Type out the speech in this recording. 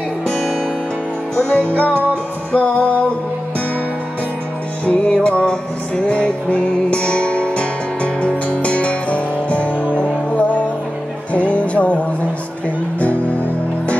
When they come to go, she won't forsake me. I love angels instead.